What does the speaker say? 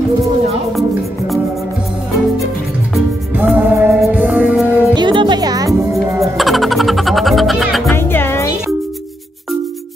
Ayuda ba yan? Hi guys!